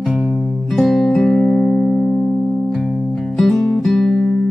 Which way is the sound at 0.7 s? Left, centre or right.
Centre.